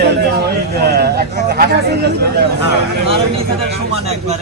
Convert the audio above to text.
সমান একবারে।